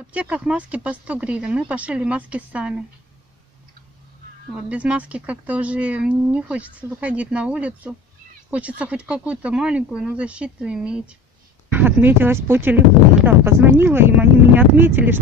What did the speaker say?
В аптеках маски по 100 гривен. Мы пошили маски сами. Вот без маски как-то уже не хочется выходить на улицу. Хочется хоть какую-то маленькую, но защиту иметь. Отметилась по телефону. Да, позвонила им, они меня отметили.